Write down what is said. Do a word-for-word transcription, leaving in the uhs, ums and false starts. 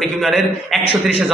ইউনিয়নের একশো তিরিশে।